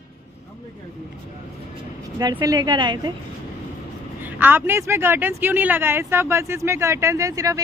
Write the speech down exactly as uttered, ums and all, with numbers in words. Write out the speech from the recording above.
घर से लेकर आए थे। आपने इसमें कर्टन्स क्यों नहीं लगाए? सब बसेस में कर्टन्स हैं, सिर्फ।